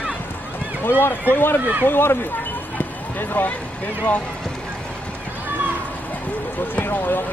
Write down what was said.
Qo'yib yuborib, qo'yib yuborib yur, qo'yib yuborib yur. Tezroq, tezroq. Cho'chiyroq oyog'i.